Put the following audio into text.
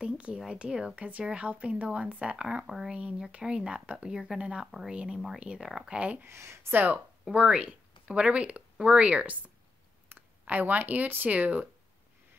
Thank you. I do, because you're helping the ones that aren't worrying. You're carrying that, but you're going to not worry anymore either, okay? So worry. What are we? Worriers. I want you to